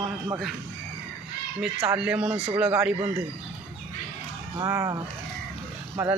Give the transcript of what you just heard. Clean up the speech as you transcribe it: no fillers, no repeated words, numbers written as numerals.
मग मी चालले म्हणून सगळं गाडी बंद आहे. हां, मला.